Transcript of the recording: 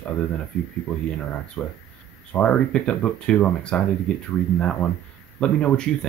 Other than a few people he interacts with. So I already picked up book 2. I'm excited to get to reading that one. Let me know what you think.